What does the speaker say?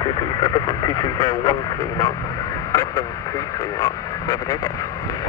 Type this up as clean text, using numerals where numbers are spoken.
227, 22013 knots, gusting 23 knots, clear for takeoff.